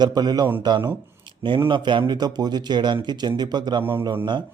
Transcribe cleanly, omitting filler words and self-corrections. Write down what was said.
పల్లిలో ఉంటాను. నేను నా ఫ్యామిలీతో పూజ చేయడానికి చందిప్ప గ్రామంలో ఉన్న